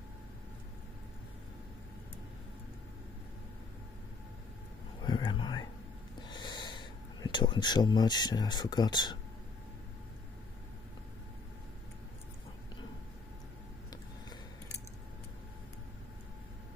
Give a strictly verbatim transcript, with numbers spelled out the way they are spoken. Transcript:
Where am I? I've been talking so much that I forgot.